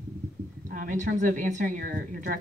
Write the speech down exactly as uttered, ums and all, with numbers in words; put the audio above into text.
Um, in terms of answering your, your direct